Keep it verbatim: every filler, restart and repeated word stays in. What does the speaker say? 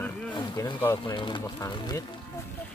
Kemungkinan kalau memang mau summit.